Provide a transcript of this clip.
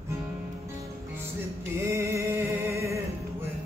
Slipping away.